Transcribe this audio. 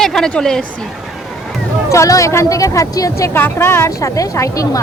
এখানে চলে এসেছি। চলো এখান থেকে খাচ্ছি হচ্ছে কাঁকড়া আর সাথে সাইটিং মাছ।